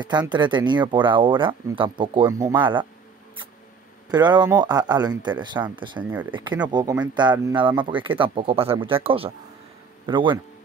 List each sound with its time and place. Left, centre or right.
0.3 s speech: centre
4.1 s speech: centre